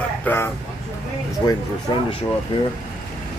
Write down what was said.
But just waiting for a friend to show up here.